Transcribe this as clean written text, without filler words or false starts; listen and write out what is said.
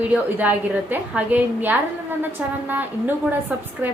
Video ಇದಾಗಿರುತ್ತೆ. ಹಾಗೆ ಯಾರೆಲ್ಲ ನನ್ನ ಚಾನಲ್ನ ಇನ್ನೂ ಕೂಡ ಸಬ್ಸ್ಕ್ರೈಬ್